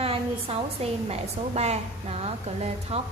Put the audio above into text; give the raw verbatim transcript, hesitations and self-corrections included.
hai mươi sáu xăng ti mét mã số ba. Đó, cờ lê top.